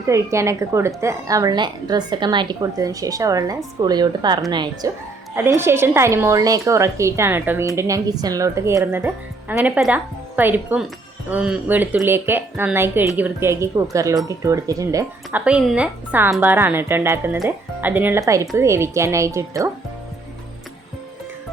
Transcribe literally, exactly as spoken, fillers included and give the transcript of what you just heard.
കഴിക്കാനൊക്കെ കൊടുത്ത് അവളെ ഡ്രസ്സൊക്കെ മാറ്റി കൊടുത്തതിന് ശേഷം അവളെ സ്കൂളിലോട്ട് പറഞ്ഞയച്ചു. അതിനുശേഷം തനിമോളിനെയൊക്കെ ഉറക്കിയിട്ടാണ് കേട്ടോ വീണ്ടും ഞാൻ കിച്ചണിലോട്ട് കയറുന്നത്. അങ്ങനെ ഇപ്പോൾ ഇതാ പരിപ്പും വെളുത്തുള്ളിയൊക്കെ നന്നായി കഴുകി വൃത്തിയാക്കി കുക്കറിലോട്ട് ഇട്ട് കൊടുത്തിട്ടുണ്ട്. അപ്പോൾ ഇന്ന് സാമ്പാറാണ് കേട്ടോ ഉണ്ടാക്കുന്നത്. അതിനുള്ള പരിപ്പ് വേവിക്കാനായിട്ടിട്ടു.